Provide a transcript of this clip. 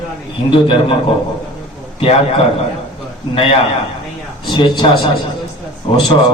हिंदू धर्म को त्याग कर नया स्वेच्छा से ओशो।